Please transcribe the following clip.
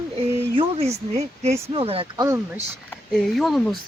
Yol izni resmi olarak alınmış. Yolumuz.